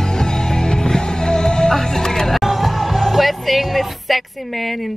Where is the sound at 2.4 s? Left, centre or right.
Centre.